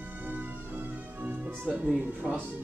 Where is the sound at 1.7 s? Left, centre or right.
Right.